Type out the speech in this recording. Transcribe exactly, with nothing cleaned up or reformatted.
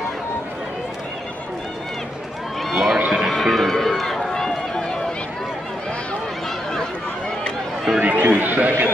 Larson in third. thirty-two seconds.